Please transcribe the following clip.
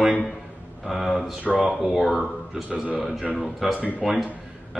The straw or just as a general testing point.